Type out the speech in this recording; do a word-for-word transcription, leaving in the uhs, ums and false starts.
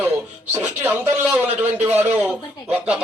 సృష్టి అంతంలో ఉన్నటువంటి వాడు ఒక్క.